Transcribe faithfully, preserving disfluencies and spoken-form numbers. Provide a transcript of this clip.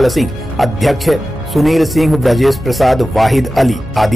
सिंह, अध्यक्ष सुनील सिंह, ब्रजेश प्रसाद, वाहिद अली आदि।